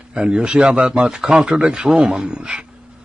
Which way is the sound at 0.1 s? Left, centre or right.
Right.